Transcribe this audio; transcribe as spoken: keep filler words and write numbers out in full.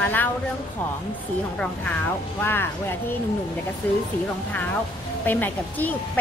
มาเล่าเรื่องของสีของรองเท้าว่าเวลาที่หนุ่มๆอยากจะซื้อสีรองเท้าไป match กับจิ้ง